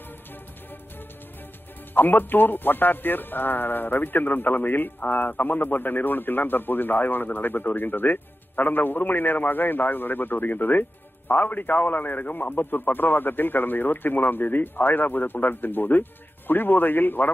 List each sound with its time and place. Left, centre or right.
2.0 s a man's voice: left